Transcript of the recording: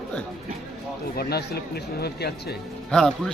তো ঘটনাস্থলে পুলিশ প্রশাসন কি আছে? হ্যাঁ, পুলিশ।